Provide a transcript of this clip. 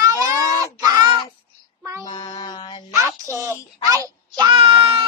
Bagas, Malaki at